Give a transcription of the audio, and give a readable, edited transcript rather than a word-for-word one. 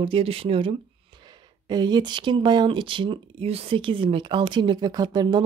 Diye düşünüyorum. Yetişkin bayan için 108 ilmek, 6 ilmek ve katlarından.